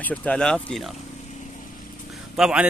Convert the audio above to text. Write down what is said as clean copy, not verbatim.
10,000 دينار. طبعا.